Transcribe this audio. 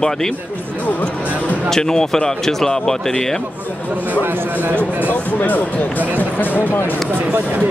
Body, ce nu oferă acces la baterie.